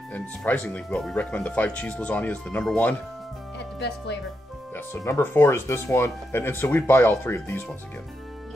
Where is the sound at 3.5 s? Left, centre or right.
Left.